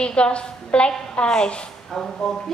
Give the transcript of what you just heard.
Got black eyes.